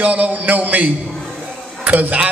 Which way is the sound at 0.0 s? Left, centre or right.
Right.